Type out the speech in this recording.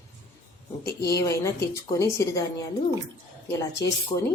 అంతే, ఏవైనా తెచ్చుకొని సిరిధాన్యాలు ఇలా చేసుకొని.